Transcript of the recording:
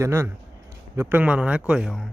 몇백만 원 할 거예요.